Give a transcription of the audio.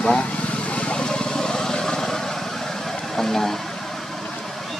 Phần.